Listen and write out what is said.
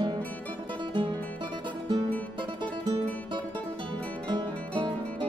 (no speech)